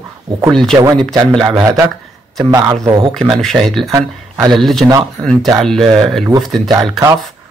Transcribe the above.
وكل الجوانب تاع الملعب هذاك تم عرضه كما نشاهد الآن على اللجنة نتاع الوفد نتاع الكاف.